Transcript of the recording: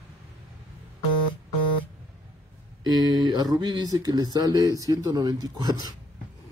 A Rubí dice que le sale 194.